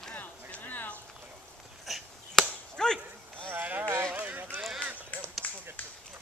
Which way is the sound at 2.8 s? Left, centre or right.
Centre.